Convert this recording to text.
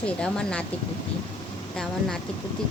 এটা আমার নাতিপুতি। তা আমার নাতিপুতি।